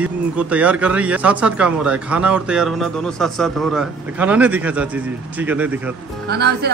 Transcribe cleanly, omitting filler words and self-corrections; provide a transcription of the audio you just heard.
उनको तैयार कर रही है, साथ साथ काम हो रहा है, खाना और तैयार होना दोनों साथ साथ हो रहा है। खाना नहीं दिखा चाची जी, ठीक है नहीं दिखा खाना। वैसे।